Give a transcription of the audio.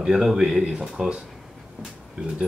The other way is, of course, we will just